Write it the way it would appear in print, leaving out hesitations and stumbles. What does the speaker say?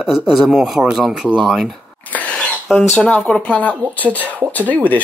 as a more horizontal line. And so now I've got to plan out what to do with this.